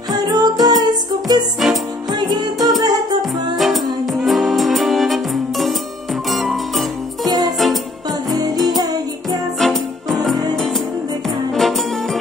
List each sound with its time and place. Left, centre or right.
0.1 s music: right
3.5 s music: centre
7.2 s music: right
7.5 s music: centre
8.6 s music: right
9.6 s music: centre